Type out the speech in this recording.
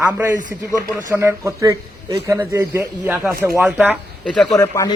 আমরা এই সিটি কর্পোরেশনের কর্তৃক এইখানে যে ইয়াটা আছে ওয়ালটা, এটা করে পানি।